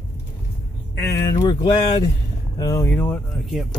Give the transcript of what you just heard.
And we're glad. Oh, you know what? I can't.